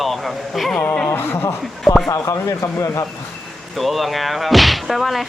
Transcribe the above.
องครับ อ๋อ ขอสามคำที่เป็นคำเมืองครับ ตั๋วบ่งามครับ แปลว่าอะไร